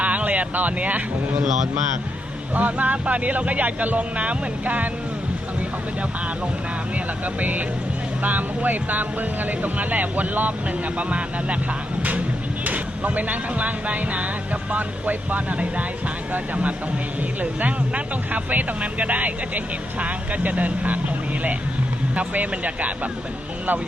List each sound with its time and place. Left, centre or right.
0.0 s speech: right
2.6 s speech: right
7.3 s speech: right
12.6 s speech: right
17.4 s speech: right
22.1 s speech: right